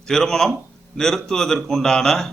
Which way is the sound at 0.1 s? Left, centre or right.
Centre.